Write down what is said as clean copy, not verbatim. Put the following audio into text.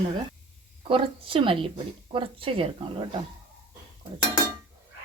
കുറച്ച് മല്ലിപ്പൊടി കുറച്ച് ചേർക്കണുള്ളൂ കേട്ടോ, കുറച്ച്.